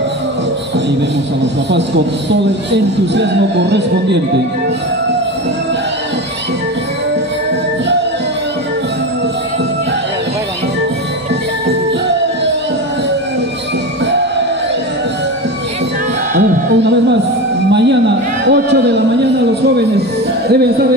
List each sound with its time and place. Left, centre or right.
1.4 s a man's voice: right
16.3 s a sound: right
17.6 s music: right
18.5 s a man's voice: right